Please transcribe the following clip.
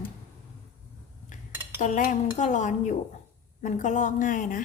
ตอนแรกมันก็ร้อนอยู่ มันก็ลอกง่ายนะ